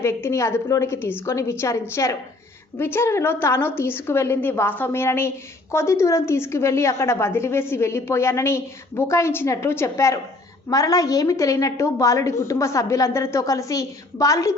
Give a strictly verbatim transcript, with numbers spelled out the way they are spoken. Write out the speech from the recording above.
వ్యక్తిని అదుపులోనికి తీసుకొని విచారించారు. విచారణలో తాను తీసుకువెళ్లింది వాస్తవమేనని, కొద్ది దూరం తీసుకువెళ్లి అక్కడ వదిలివేసి వెళ్లిపోయానని బుకాయించినట్లు చెప్పారు. మరలా ఏమీ తెలియనట్టు బాలుడి కుటుంబ సభ్యులందరితో కలిసి బాలుడి.